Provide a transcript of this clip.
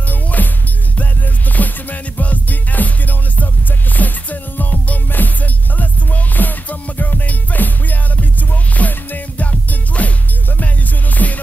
The way? That is the question many brothers be asking on the subject of sex and long romancing. A lesson well learned from a girl named Faith. We had a mutual friend named Dr. Dre. But man, you should have seen.